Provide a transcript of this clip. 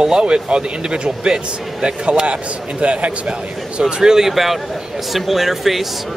Below it are the individual bits that collapse into that hex value. So it's really about a simple interface.